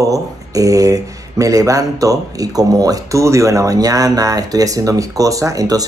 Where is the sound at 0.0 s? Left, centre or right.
Right.